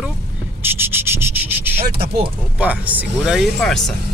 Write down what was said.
Eita, porra. Opa, segura aí, parça.